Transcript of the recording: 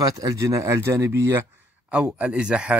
الجانبية أو الإزاحات.